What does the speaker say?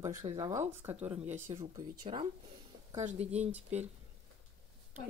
Большой завал, с которым я сижу по вечерам каждый день теперь.